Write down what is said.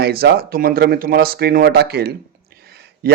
तो मंत्र मी तुम्हाला स्क्रीनवर टाकेल.